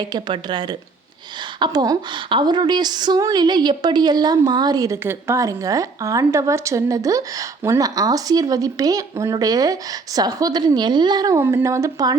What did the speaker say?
அழைக்கப்படுறாரு. அப்போ அவருடைய சூழ்நிலை எப்படியெல்லாம் மாறி இருக்கு பாருங்க. ஆண்டவர் சொன்னது, உன்னை ஆசீர்வதிப்பேன், உன்னுடைய சகோதரன் எல்லாரும் உன்னை வந்து.